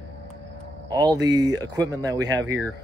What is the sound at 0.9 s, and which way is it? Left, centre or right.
Speech, centre.